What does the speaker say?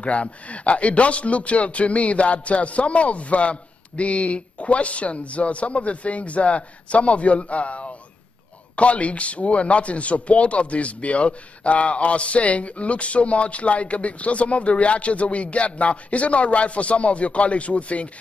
It does look to me that some of the questions, some of the things some of your colleagues who are not in support of this bill are saying looks so much like so some of the reactions that we get now. Is it not right for some of your colleagues who think